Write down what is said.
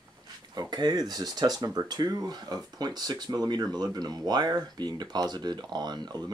Okay, this is test number 2 of 0.6 millimeter molybdenum wire being deposited on aluminum.